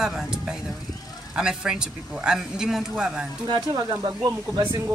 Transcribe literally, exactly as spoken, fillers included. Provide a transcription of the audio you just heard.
W'abantu, by the way. I'm a friend to people. I'm- ndi muntu w'abantu. Ng'ate bagamba gwe omu ku basinga.